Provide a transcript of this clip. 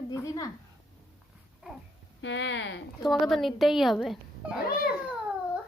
দিদি না। হ্যাঁ, তোমাকে তো নিতেই হবে।